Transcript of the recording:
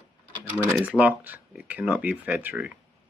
And when it is locked, it cannot be fed through.